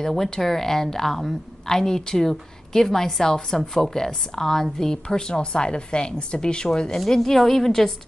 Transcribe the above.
The winter, and I need to give myself some focus on the personal side of things to be sure, and you know, even just